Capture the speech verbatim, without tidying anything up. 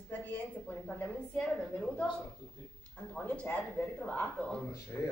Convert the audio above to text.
Esperienze, poi ne parliamo insieme, benvenuto. Ciao a tutti. Antonio Cerri, ben ritrovato. Buonasera.